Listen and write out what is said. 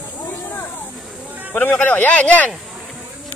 Kunin mo yung kaliwa. Yan, yan!